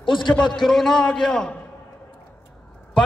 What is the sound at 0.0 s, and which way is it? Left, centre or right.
Speech, left.